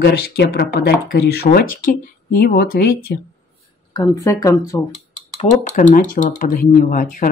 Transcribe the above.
Горшке пропадать корешочки. И вот видите, в конце концов, попка начала подгнивать.